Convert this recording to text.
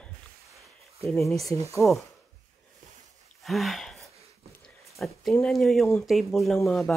Lilinisin ko. At tingnan nyo yung table ng mga bata.